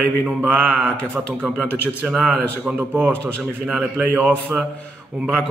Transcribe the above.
Arrivi in un Bra che ha fatto un campionato eccezionale, secondo posto, semifinale playoff, un Bra.